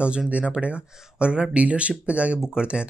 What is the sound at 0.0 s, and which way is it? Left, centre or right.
Speech, right.